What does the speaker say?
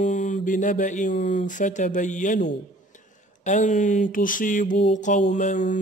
بنبأ فتبينوا أن تصيبوا قوما.